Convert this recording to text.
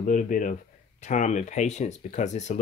A little bit of time and patience because it's a